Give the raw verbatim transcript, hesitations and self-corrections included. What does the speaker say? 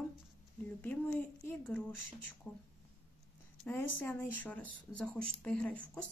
Любимую игрушечку. Но если она еще раз захочет поиграть в косточки,